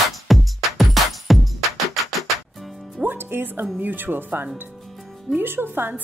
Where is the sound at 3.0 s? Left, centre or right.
Right.